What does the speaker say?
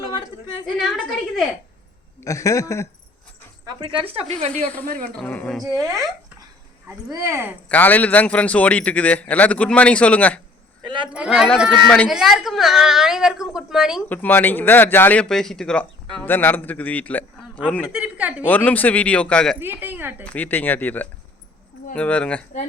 நாம கடிக்குது. அப்படி கடிச்சிட்டு அப்படியே வண்டி ஓட்டுற மாதிரி பண்றோம். அறிவு. காலையில தாங்க ஃப்ரெண்ட்ஸ் ஓடிட்டு இருக்குது. எல்லாத்துக்கும் குட் மார்னிங் சொல்லுங்க. எல்லாத்துக்கும் குட் மார்னிங். எல்லாருக்கும் அனைவருக்கும் good morning. Good morning. இதான் ஜாலியாக பேசிட்டு இருக்கிறோம். இதான் நடந்துட்டு இருக்குது வீட்டில். ஒரு நிமிஷம் வீடியோக்காக. வீட்டையும் காட்டு. வீட்டையும் காட்டிடுறேன். இங்கே பாருங்க.